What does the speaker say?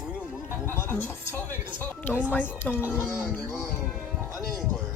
너무 맛있어. 이거는 빠니님 거예요.